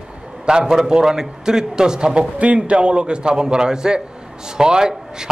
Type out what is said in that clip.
তারপরে পৌরাণিক তীর্থ স্থাপক তিনটা মূলক স্থাপন করা হয়েছে 6,